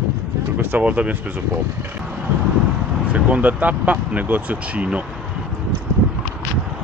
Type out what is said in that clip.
Per questa volta abbiamo speso poco. Seconda tappa, negozio Cino.